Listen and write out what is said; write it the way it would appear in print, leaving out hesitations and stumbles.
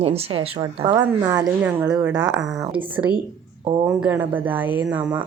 ശേഷം അപ്പോൾ വന്നാലും ഞങ്ങളിവിടെ ശ്രീ ഓം ഗണപതായേ നമ.